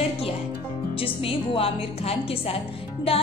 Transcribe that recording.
किया है, जिसमें वो आमिर खान के साथ डांस।